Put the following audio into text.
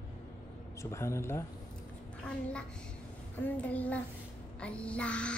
Subhanallah. Subhanallah. Alhamdulillah. Allah.